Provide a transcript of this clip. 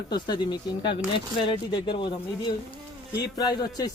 వస్తుంది మీకు. ఇంకా నెక్స్ట్ వెరైటీ దగ్గర పోదాం. ఇది ఈ ప్రైస్ వచ్చేసి.